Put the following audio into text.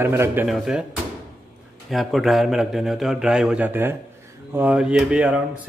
में रख देने होते हैं, ये आपको ड्रायर में रख देने होते हैं और ड्राई हो जाते हैं। और ये भी अराउंड।